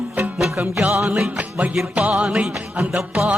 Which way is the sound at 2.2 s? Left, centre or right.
Centre.